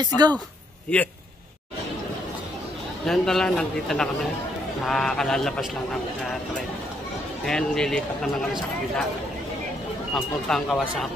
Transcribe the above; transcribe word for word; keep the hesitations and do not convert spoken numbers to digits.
Let's go! Yeah. Yan na lang, nandito na kami. Nakakalabas lang kami sa train. Ngayon, lilipat naman kami sa kabila. Papuntang Kawasaki.